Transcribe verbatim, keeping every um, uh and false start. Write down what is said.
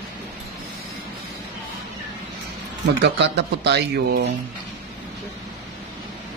Magka-cut na po tayo.